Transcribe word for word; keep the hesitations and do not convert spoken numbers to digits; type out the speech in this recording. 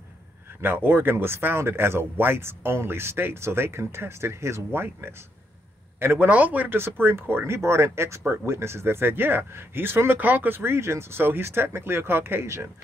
Now, Oregon was founded as a whites-only state, so they contested his whiteness. And it went all the way to the Supreme Court, and he brought in expert witnesses that said, yeah, he's from the Caucasus regions, so he's technically a Caucasian.